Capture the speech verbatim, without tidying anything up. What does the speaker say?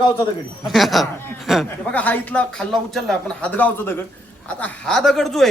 गावचा दगड आहे. हे बघा, हा इथला खाल्ला उचलला आपण, हातगावचा दगड. आता हा दगड जो आहे.